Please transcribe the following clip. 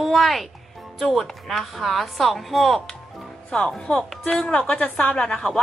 ด้วยจุดนะคะ26 26จึงเราก็จะทราบแล้วนะคะว่า